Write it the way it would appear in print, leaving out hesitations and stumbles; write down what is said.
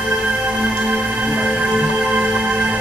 (no speech)